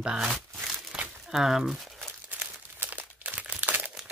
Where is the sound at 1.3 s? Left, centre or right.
Centre.